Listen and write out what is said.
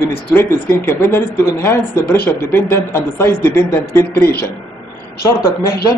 Fenestrated skin capillaries to enhance the pressure dependent and size dependent filtration. شرطة محجم.